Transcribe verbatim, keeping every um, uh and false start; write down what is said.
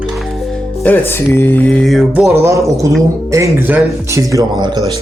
Evet, e, bu aralar okuduğum en güzel çizgi roman arkadaşlar.